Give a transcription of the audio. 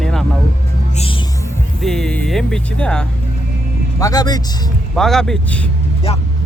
నేను అన్నావు. ఇది ఏం బీచ్ ఇదే? బాగా బీచ్. బాగా బీచ్. యా.